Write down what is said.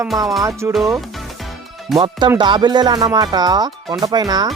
మామ చూడు, మొత్తం డాబిల్లేలు అన్నమాట కొండపైన.